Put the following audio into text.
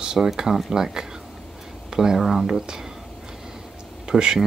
So I can't like play around with pushing.